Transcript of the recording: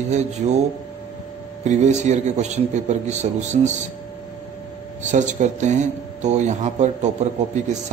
है जो previous year के क्वेश्चन पेपर की सॉल्यूशंस सर्च करते हैं तो यहाँ पर टॉपर कॉपी के।